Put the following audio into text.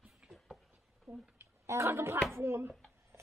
Got the platform.